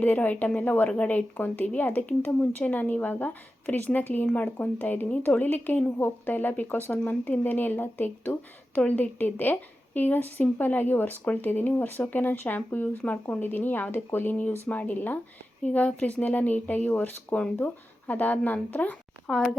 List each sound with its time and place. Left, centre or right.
0.0 s speech: left
15.6 s speech: left
19.3 s speech: centre